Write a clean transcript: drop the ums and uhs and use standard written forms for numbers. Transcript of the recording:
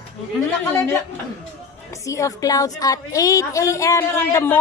Sea of Clouds at 8 a.m. in the morning.